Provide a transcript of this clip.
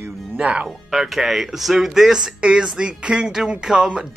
Now. Okay, so this is the Kingdom Come